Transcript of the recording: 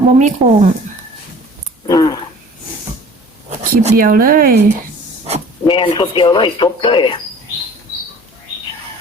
บ่มีโค้ง คลิปเดียวเลย แม่น ชุดเดียวเลย จบเลย